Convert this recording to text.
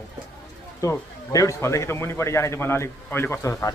त्यो डेभिड्स फलदेखि त मुनिपट्टि जाने चाहिँ मलाई अलिक अहिले कस्तो छ थाहा।